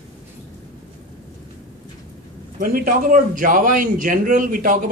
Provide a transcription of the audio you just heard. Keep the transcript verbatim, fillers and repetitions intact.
When we talk about Java in general, we talk about